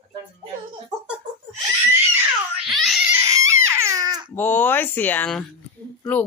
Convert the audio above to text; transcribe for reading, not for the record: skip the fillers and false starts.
โบ้ยเสียง ลูก